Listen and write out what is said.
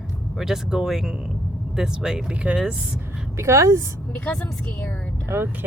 We're just going this way because Because I'm scared. Okay.